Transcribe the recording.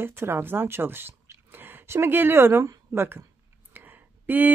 Trabzan çalışın. Şimdi geliyorum. Bakın. 1.